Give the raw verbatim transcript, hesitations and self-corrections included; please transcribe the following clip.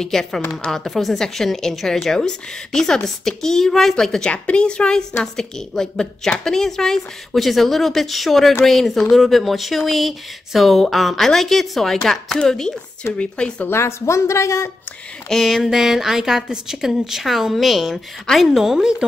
Get from uh, the frozen section in Trader Joe's. These are the sticky rice, like the Japanese rice, not sticky, like but Japanese rice, which is a little bit shorter grain, it's a little bit more chewy. So um, I like it. So I got two of these to replace the last one that I got. And then I got this chicken chow mein. I normally don't.